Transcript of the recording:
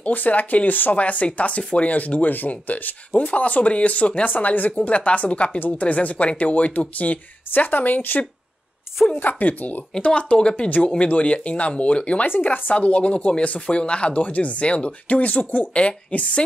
Ou será que ele só vai aceitar se forem as duas juntas? Vamos falar sobre isso nessa análise completaça do capítulo 348, que certamente foi um capítulo. Então a Toga pediu o Midoriya em namoro, e o mais engraçado logo no começo foi o narrador dizendo que o Izuku é e